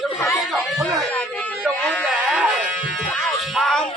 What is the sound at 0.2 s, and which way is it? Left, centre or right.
Chatter, left.